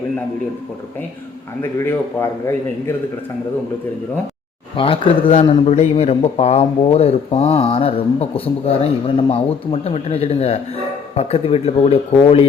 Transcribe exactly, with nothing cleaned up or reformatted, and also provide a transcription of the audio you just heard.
நான் வீடியோ எடுத்து போட்டிருப்பேன். அந்த வீடியோவை பாருங்கள். இவன் எங்கேருந்து கிடச்சாங்கிறது உங்களுக்கு தெரிஞ்சிடும். பார்க்குறதுக்கு தான் நண்பர்களே, இவன் ரொம்ப பாவம் போல இருப்பான். ஆனால் ரொம்ப குசும்புக்காரன். இவனை நம்ம அவுத்து மட்டும் விட்டுன்னு வச்சுடுங்க, பக்கத்து வீட்டில் போகக்கூடிய கோழி.